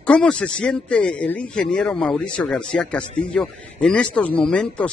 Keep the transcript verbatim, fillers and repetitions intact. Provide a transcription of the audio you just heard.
¿Cómo se siente el ingeniero Mauricio García Castillo en estos momentos?